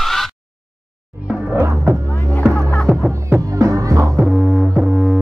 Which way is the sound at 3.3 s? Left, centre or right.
Right.